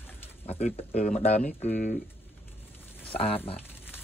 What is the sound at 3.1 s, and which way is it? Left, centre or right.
Speech, left.